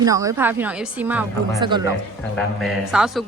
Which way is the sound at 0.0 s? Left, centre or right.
Centre.